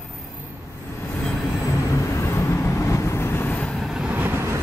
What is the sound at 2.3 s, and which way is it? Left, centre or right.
Vehicle, left.